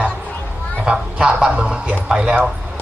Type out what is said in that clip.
นะครับ ชาติบ้านเมืองมันเปลี่ยนไปแล้ว